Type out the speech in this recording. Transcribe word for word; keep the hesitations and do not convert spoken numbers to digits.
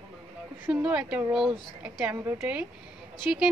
খুব সুন্দর একটা রোজ, একটা এমব্রয়ডারি চিকেন।